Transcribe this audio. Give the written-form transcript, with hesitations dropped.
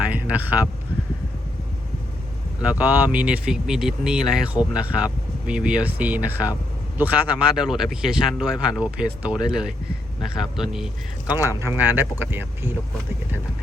นะครับ แล้วก็มี Netflix มี Disney อะไรให้ครบนะครับ มี VLC นะครับ ลูกค้าสามารถดาวน์โหลดแอปพลิเคชันด้วยผ่านระบบ Play Store ได้เลยนะครับ ตัวนี้กล้องหลังทำงานได้ปกติครับพี่รบกวนตะเกียบเถอะหลัง.